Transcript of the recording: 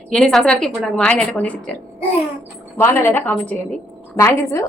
8 సంవత్సరాలకి ఇప్పుడు నాకు మా ఆయన అయితే కొనేసి ఇచ్చారు. బాగుందా లేదా కామెంట్ చేయండి. బ్యాంగిల్స్.